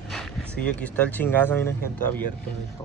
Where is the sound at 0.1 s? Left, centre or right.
Centre.